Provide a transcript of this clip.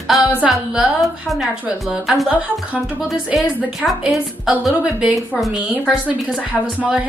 So I love how natural it looks. I love how comfortable this is. The cap is a little bit big for me personally because I have a smaller head.